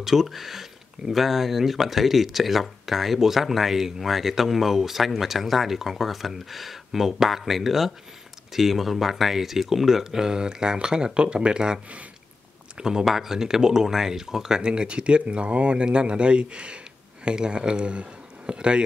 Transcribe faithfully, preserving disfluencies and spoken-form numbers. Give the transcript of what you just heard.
Chút. Và như các bạn thấy thì chạy dọc cái bộ giáp này, ngoài cái tông màu xanh và trắng ra thì còn có cả phần màu bạc này nữa. Thì màu bạc này thì cũng được uh, làm khá là tốt, đặc biệt là màu bạc ở những cái bộ đồ này có cả những cái chi tiết nó nhăn nhăn ở đây hay là ở, ở đây.